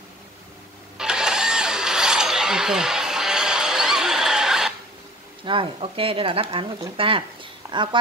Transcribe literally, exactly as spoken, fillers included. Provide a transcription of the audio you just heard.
Ok. Rồi, ok, đây là đáp án của chúng ta. À, qua.